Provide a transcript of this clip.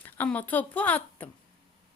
Ama topu attım.